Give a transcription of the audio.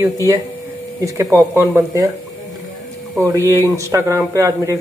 होती है जिसके पॉपकॉर्न बनते हैं। और ये इंस्टाग्राम पे आज मुझे।